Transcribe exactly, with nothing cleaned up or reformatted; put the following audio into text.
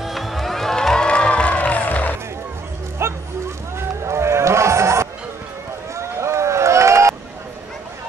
Nossa.